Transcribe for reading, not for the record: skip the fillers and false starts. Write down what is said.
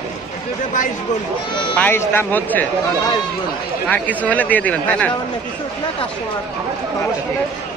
22 দাম হচ্ছে, আর কিছু হলে দিয়ে দিবেন তাই না? আচ্ছা ঠিক আছে।